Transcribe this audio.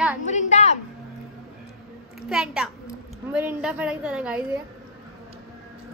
Mirinda, Fanta, Mirinda Fanta की तरह guys ये।